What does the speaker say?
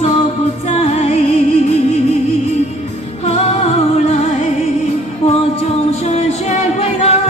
所不在。后来我总算学会了。